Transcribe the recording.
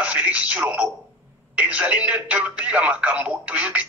Félix Tshilombo ezali nde début ya makambo toyebi.